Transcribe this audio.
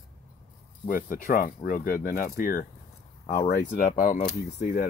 with the trunk real good. Then up here, I'll raise it up. I don't know if you can see that.